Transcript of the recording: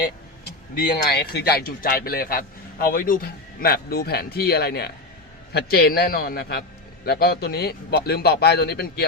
ดียังไงคือใหญ่จุใจไปเลยครับ เอาไว้ดู map ดูแผนที่อะไรเนี่ย ชัดเจนแน่นอนนะครับ แล้วก็ตัวนี้บอกลืมบอกไปตัวนี้เป็นเกียร์